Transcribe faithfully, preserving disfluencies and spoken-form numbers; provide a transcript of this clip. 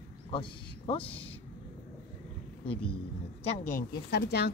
ゴシゴシ。クリームちゃん元気です。サビちゃん。